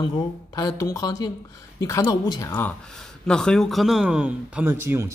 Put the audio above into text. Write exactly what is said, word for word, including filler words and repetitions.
口，他也懂行情。你看到五千啊，那很有可能他们急用。